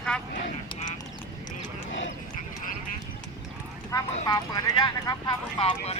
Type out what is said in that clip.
ครับ ถ้ามือเปล่าเปิดระยะนะครับ ถ้ามือเปล่าเปิด